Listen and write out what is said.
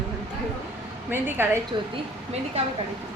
मेहंदी काढायची होती. मेहंदी का बरं काढायची?